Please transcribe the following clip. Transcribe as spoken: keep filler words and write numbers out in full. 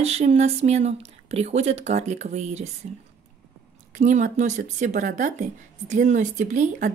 Дальше им на смену приходят карликовые ирисы. К ним относят все бородатые с длиной стеблей от